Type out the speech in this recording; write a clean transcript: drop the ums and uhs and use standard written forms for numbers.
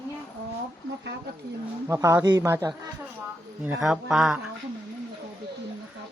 อ๋อมะพร้าวกระถิน มะพร้าวที่มาจาก นี่นะครับป้า มะพร้าวทำไมไม่มีใครไปกินนะคะ